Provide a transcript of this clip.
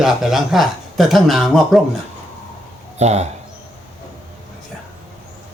ลาไปหลังคาแต่ทั้งหน้างอกลงน่ะ อ่า